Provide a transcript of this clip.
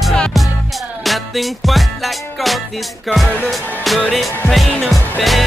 Nothing quite like all these colors. Couldn't paint a better.